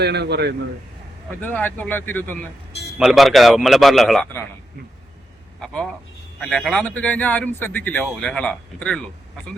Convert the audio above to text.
പറയുന്നത്? അത് 1921 മലബാർ കലാപം, മലബാർ ലഹള. അപ്പോ ലഹള എന്നിട്ട് കഴിഞ്ഞാൽ ആരും ശ്രദ്ധിക്കില്ല. ഓ ലഹള ഇത്രയേ ഉള്ളൂ.